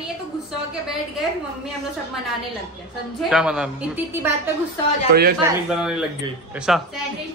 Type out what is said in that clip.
ये तो गुस्सा होके बैठ गए, फिर मम्मी हम लोग सब मनाने लग गए, समझे? क्या मना? इतनी इतनी बात पे गुस्सा हो जाता तो ये सैंडविच बनाने लग गई ऐसा। सैंडविच।